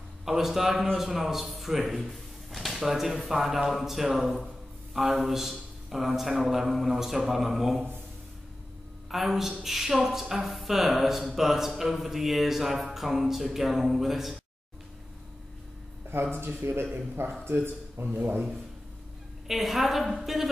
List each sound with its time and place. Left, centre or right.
0.2 s a man's voice: centre
9.1 s speech: centre
16.1 s speech: right
18.1 s speech: right
19.4 s speech: centre